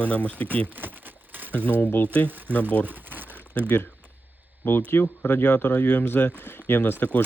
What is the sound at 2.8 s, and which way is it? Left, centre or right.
Crumpling, right.